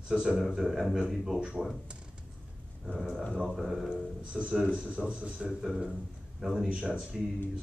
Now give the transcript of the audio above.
Ça, c'est une œuvre de Anne-Marie Bourgeois. Alors, ça, c'est ça, c'est Melanie Shatsky.